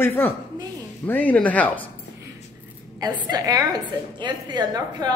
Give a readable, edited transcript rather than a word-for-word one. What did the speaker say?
Where you from? Maine. Maine in the house. Esther Aronson, Enfield, North Carolina.